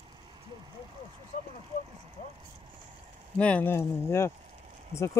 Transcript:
Ti od bokova sve samo na to misliš, a? Ne, ne, ne, ja. Za